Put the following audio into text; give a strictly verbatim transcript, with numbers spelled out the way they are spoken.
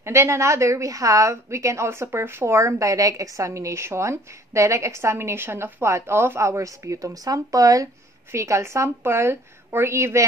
And then another, we have, we can also perform direct examination. Direct examination of what? Of our sputum sample, fecal sample, or even